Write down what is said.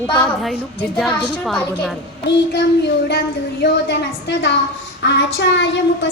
ఉపాధ్యాయులు, విద్యార్థులు పాల్గొన్నారు. నీకం యూఢం దుర్యోధనస్తదా ఆచార్యముప.